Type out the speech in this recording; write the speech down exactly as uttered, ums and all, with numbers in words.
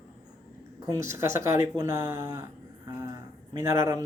Kung sakasakali po na uh, may nararamdaman.